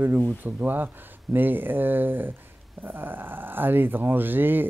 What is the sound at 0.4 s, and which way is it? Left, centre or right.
Speech, right.